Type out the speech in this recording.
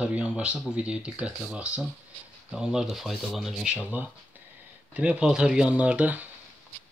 Yuyan varsa bu videoya diqqətlə baxsın və onlar da faydalanır inşallah. Demək, paltar yuyanlarda.